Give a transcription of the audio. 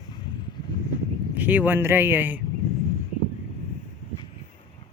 ही वनराई आहे.